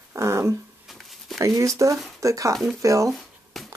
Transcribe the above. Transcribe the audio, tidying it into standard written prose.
I used the cotton fill.